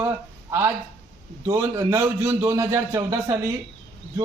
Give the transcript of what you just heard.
आज 9 जून 2014 साली जो.